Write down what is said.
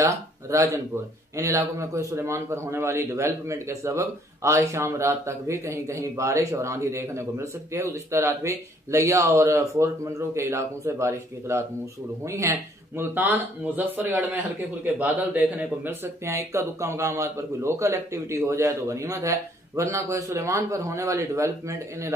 राजनपुर, इन इलाकों में कोई सुलेमान पर होने वाली डेवलपमेंट के सबब आज शाम रात तक भी कहीं कहीं बारिश और आंधी देखने को मिल सकती है। गुज़िश्ता रात भी लैया और फोर्ट मुनरो के इलाकों से बारिश की इत्तलात मौसूल हुई हैं। मुल्तान, मुजफ्फरगढ़ में हल्के फुल्के बादल देखने को मिल सकते हैं। इक्का दुक्का मकामात पर कोई लोकल एक्टिविटी हो जाए तो गनीमत है, वरना कोई सुलेमान पर होने वाली डेवलपमेंट इन।